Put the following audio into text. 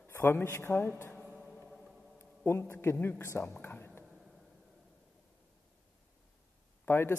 Frömmigkeit und Genügsamkeit. Beides.